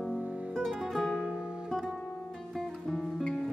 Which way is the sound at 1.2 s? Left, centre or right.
Centre.